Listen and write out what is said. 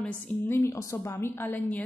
Z innymi osobami, ale nie.